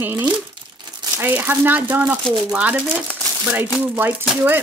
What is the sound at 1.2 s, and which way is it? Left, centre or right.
Speech, right.